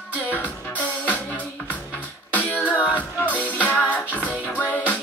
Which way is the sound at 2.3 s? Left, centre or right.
Left.